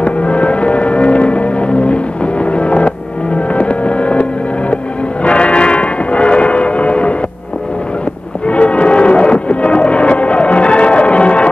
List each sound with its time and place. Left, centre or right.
0.0 s music: left
8.5 s music: left